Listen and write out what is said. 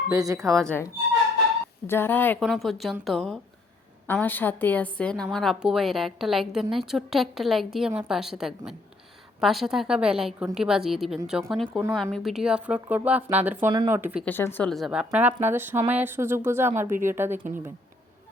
ভেজে খাওয়া যায়। যারা এখনও পর্যন্ত আমার সাথে আছেন, আমার আপু ভাইরা একটা লাইক দেন নাই, ছোট্ট একটা লাইক দিয়ে আমার পাশে থাকবেন। পাশে থাকা বেল আইকনটি বাজিয়ে দিবেন। যখনই কোনো আমি ভিডিও আপলোড করব আপনাদের ফোনে নোটিফিকেশান চলে যাবে। আপনারা আপনাদের সময় আর সুযোগ বুঝে আমার ভিডিওটা দেখে নেবেন।